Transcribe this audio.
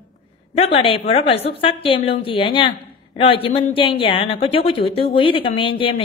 Rất là đẹp và rất là xuất sắc cho em luôn chị ạ nha. Rồi chị Minh Trang dạ nè, có chốt cái chuỗi tứ quý thì comment cho em nè.